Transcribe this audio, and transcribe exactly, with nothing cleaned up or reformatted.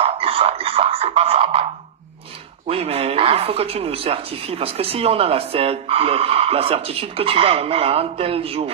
Et ça, et ça. C'est pas ça, pas. Oui, mais il faut que tu nous certifies, parce que si on a la, la certitude que tu vas remettre à un tel jour.